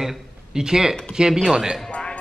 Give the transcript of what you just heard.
You can't be on that.